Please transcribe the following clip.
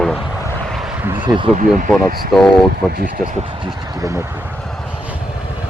Dzisiaj zrobiłem ponad 120-130 km.